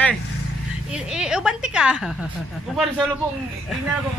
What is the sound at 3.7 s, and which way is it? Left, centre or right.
Speech, centre.